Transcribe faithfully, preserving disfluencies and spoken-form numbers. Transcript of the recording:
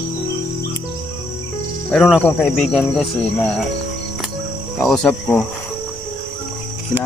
Mayroon akong kaibigan kasi na kausap ko.